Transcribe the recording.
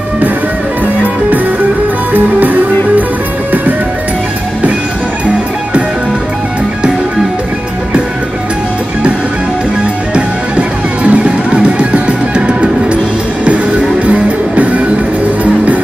(no speech)